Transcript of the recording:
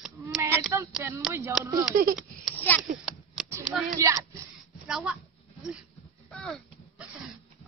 Mẹ tốn tiền mới giàu rồi. Dạ. Đau quá.